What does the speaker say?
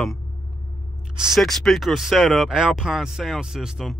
6-speaker setup, Alpine sound system.